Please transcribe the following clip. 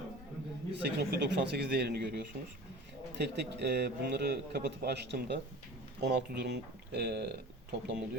8.98 değerini görüyorsunuz. Tek tek bunları kapatıp açtığımda 16 durum toplam oluyor.